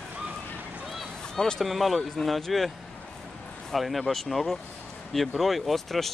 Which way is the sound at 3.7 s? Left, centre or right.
Centre.